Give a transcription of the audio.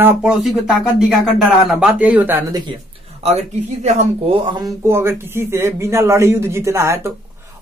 पड़ोसी को ताकत दिखाकर डराना, बात यही होता है ना। देखिए अगर किसी से हमको अगर किसी से बिना लड़े युद्ध जीतना है तो।